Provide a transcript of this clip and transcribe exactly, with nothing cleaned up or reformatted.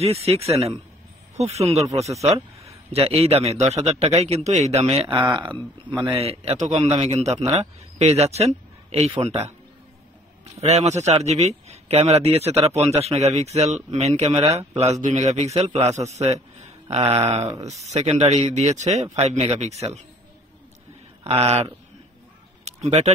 G six N M, খুব সুন্দর processor, যা এই দামে দশ হাজার টাকায় কিন্তু এই দামে, মানে এত কম দামে কিন্তু আপনারা পেয়ে যাচ্ছেন এই ফোনটা। র্যাম আছে চার জিবি, ক্যামেরা দিয়েছে তারা পঞ্চাশ megapixel main camera plus দুই মেগাপিক্সেল প্লাস হচ্ছে সেকেন্ডারি দিয়েছে ফাইভ মেগাপিক্সেল। আর ব্যাটারি।